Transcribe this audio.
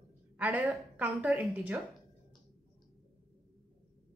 Add a counter integer.